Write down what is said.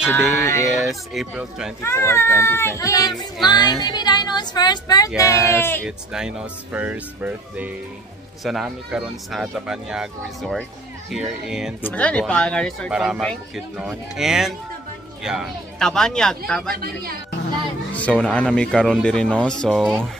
Today is April 24, 2023. It's my baby Dino's first birthday. Yes, it's Dino's first birthday. So nami karon sa Tabaniag Resort here in Dubugon, Maramag, Bukidnon. And yeah. Tabanyag, Tabanyag. So naa nami karon diri, no. So